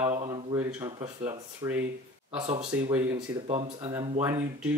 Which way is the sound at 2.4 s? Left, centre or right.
Right.